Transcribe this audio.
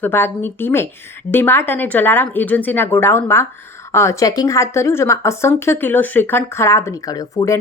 વિભાગની ટીમે ડીમાર્ટ અને જલારામ એજન્સીના ગોડાઉનમાં ચેકિંગ હાથ ધર્યું, જેમાં અસંખ્ય કિલો શ્રીખંડ ખરાબ નીકળ્યો. Food and